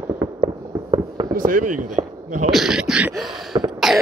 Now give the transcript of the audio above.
Nu säger vi ingenting. Jaha.